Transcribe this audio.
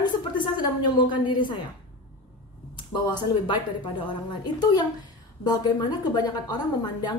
Seperti saya sedang menyombongkan diri saya bahwa saya lebih baik daripada orang lain. Itu yang bagaimana kebanyakan orang memandang.